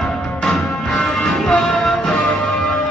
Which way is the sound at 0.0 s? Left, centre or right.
Centre.